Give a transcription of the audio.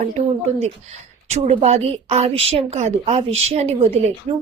అంటూ ఉంటుంది. చూడు బాగి, ఆ విషయం కాదు, ఆ విషయాన్ని వదిలే. నువ్వు.